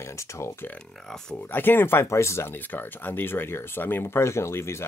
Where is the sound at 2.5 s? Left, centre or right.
Left.